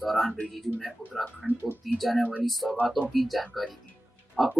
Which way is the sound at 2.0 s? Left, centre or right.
Centre.